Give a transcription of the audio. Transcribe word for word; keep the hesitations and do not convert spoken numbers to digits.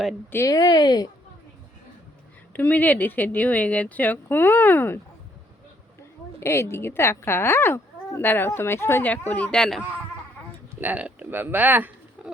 Birthday. তুমি ready সেডি হয়ে গেছো এখন? এইদিকে তাকাও, দাঁড়াও তোমায় সোজা করি, দাঁড়াও দাঁড়াও তো বাবা।